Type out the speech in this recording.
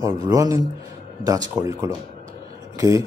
of running that curriculum. Okay.